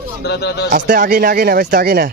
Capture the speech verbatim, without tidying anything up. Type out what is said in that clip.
আস্তে, আগে না, আগে না, বাইস্তে, আগে না।